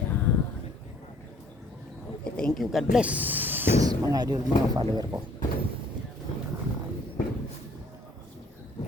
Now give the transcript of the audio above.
Okay, thank you. God bless. Mga idol, mga follower ko.